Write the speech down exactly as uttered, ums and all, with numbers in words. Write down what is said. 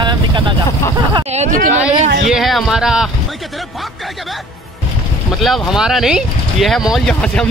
दिक्कत आ जा। ये है हमारा, मतलब हमारा नहीं, ये है मॉल जहाँ से हम।